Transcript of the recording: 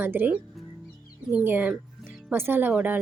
மாதிரி நீங்கள் மசாலாவோட.